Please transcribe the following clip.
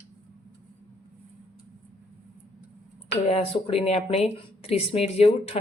તો આ સુખડીને આપણે 30 મિનિટ જેવું.